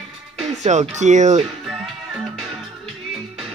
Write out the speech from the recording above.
He's so cute.